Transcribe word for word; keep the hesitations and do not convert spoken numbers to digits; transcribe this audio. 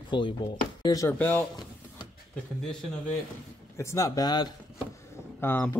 Pulley bolt. Here's our belt. The condition of it, it's not bad, um, but